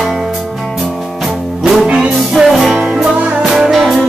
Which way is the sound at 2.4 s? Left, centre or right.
Centre.